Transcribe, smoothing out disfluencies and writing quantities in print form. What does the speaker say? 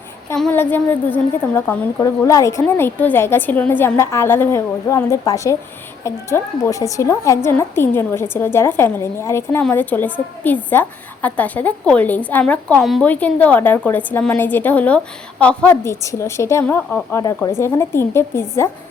কেমন লাগছে আমাদের দুজনকে তোমরা কমেন্ট করে বলো। আর এখানে না একটু জায়গা ছিল না যে আমরা আলাদাভাবে বসবো, আমাদের পাশে একজন বসেছিল, একজন না তিনজন বসেছিল যারা ফ্যামিলি নিয়ে। আর এখানে আমাদের চলে এসেছে পিৎজা আর তার সাথে কোল্ড ড্রিঙ্কস। আমরা কম্বোই কিন্তু অর্ডার করেছিলাম, মানে যেটা হলো অফার দিচ্ছিল সেটা আমরা অর্ডার করেছি। এখানে তিনটে পিৎজা।